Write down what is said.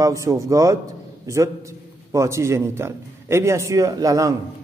Sovgard zot parti zenital. E biensir, lalang.